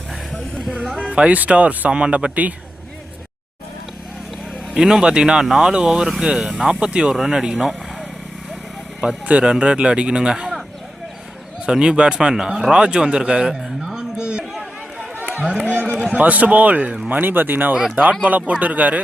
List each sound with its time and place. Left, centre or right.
0.9 s speech: right
4.7 s speech: centre
9.0 s speech: right
11.6 s speech: centre
13.9 s a sound: centre
15.2 s run: right
15.6 s a sound: right
16.1 s speech: right
17.1 s speech: right